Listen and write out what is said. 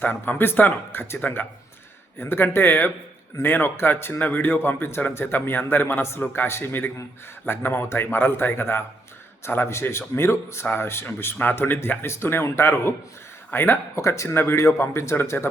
పంపిస్తాను ఖచ్చితంగా. ఎందుకంటే నేను ఒక్క చిన్న వీడియో పంపించడం చేత మీ అందరి మనస్సులు కాశీ మీదకి లగ్నం అవుతాయి, మరలుతాయి కదా. చాలా విశేషం. మీరు విశ్వనాథుడిని ధ్యానిస్తూనే ఉంటారు. అయినా ఒక చిన్న వీడియో పంపించడం చేత.